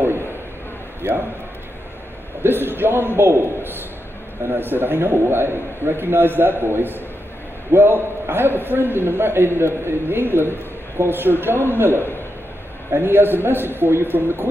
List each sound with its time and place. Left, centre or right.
2.4 s a man's voice: right